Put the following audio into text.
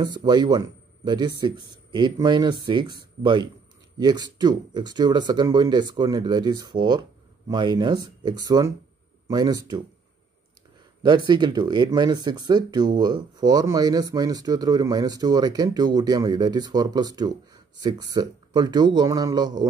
Y1, that is 6, 8 minus 6 by x2, x2 ഇവിടെ second point x coordinate, that is 4 minus x1 minus 2, that's equal to 8 minus 6 2, 4 minus minus 2 എത്ര വരും? Minus 2 കുറയ്ക്കാൻ 2 കൂട്ടിയാൽ മതി, that is 4 plus 2 6. ഇപ്പോൾ 2 common ആണല്ലോ.